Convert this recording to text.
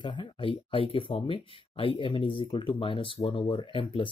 है आई के फॉर्म में, I m n is equal to -1 over m plus।